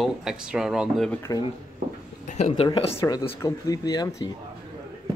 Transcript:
Extra around Nürburgring, and the restaurant is completely empty.